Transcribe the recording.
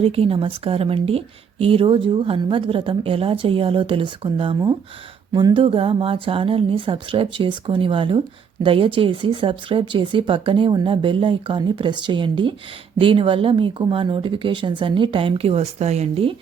అందరికీ నమస్కారం అండి. ఈరోజు హనుమద్ వ్రతం ఎలా చేయాలో తెలుసుకుందాము. ముందుగా మా ఛానల్ని సబ్స్క్రైబ్ చేసుకుని వాళ్ళు దయచేసి సబ్స్క్రైబ్ చేసి పక్కనే ఉన్న బెల్ ఐకాన్ని ప్రెస్ చేయండి. దీనివల్ల మీకు మా నోటిఫికేషన్స్ అన్నీ టైంకి వస్తాయండి.